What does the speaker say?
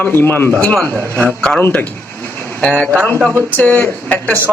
ইমানদার। ইমানদার। কারণটা কি? কারণটা হচ্ছে একটা।